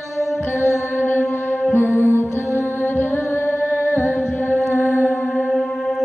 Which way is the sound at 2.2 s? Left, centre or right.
Left.